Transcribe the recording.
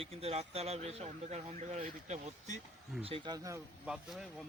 কিন্তু রাতবেলা বেশ অন্ধকার অন্ধকার, ওই দিকটা ভর্তি, সেই কারণে বাধ্য হয়ে বন্ধ।